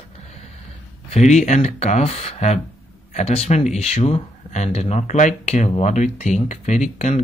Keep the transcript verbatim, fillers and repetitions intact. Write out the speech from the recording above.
Ferry and Cuff have attachment issue, and not like what we think. Ferry can.